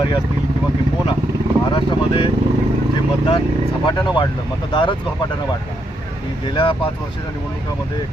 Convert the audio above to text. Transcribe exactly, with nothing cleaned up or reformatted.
असतील किंवा किंबहुना महाराष्ट्रामध्ये जे मतदान झपाट्यानं वाढलं, मतदारच झपाट्यानं वाढला की गेल्या पाच वर्षाच्या निवडणुकामध्ये.